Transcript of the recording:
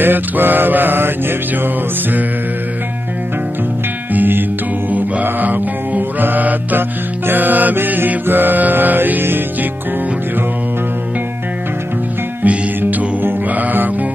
Twabanye byose bituma nkurata nyamibwa y'igikundiro, bituma.